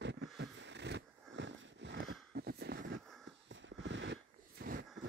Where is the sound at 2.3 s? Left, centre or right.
Right.